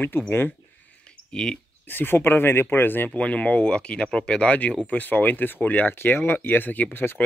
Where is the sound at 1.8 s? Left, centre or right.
Left.